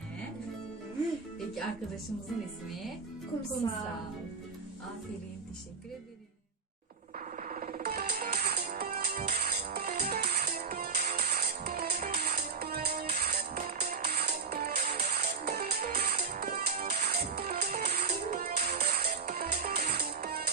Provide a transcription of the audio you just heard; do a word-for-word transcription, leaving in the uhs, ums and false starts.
Peki arkadaşımızın ismi? Kumsal. Kumsal. Aferin, teşekkür ederim.